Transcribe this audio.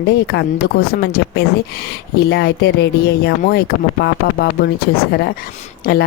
ఇక అందుకోసం అని చెప్పేసి ఇలా అయితే రెడీ అయ్యాము. ఇక మా పాప బాబుని చూసారా ఎలా.